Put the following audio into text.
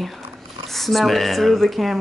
Smell it through the camera.